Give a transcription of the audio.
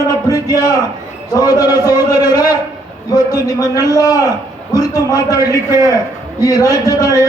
ನನ್ನ ಪ್ರೀತಿಯ ಸಹೋದರ ಸಹೋದರರೇ, ಇವತ್ತು ನಿಮ್ಮನ್ನೆಲ್ಲ ಕುರಿತು ಮಾತಾಡಲಿಕ್ಕೆ ಈ ರಾಜ್ಯದ.